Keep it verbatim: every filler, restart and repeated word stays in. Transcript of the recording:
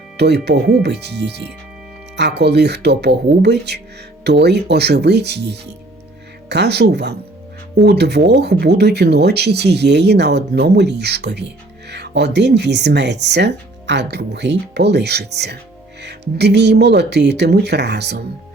той погубить її, а коли хто погубить, той оживить її. Кажу вам, удвох будуть ночі тієї на одному ліжкові. Один візьметься, а другий полишиться. Дві молотитимуть разом.